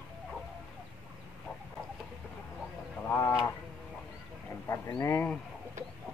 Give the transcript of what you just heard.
Setelah empat ini.